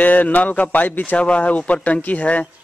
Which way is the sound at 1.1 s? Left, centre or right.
Left.